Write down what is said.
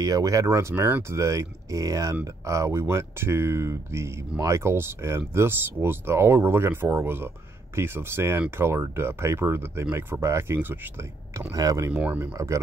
We had to run some errands today, and we went to the Michaels, and this was all we were looking for was a piece of sand-colored paper that they make for backings, which they don't have anymore. I mean, I've got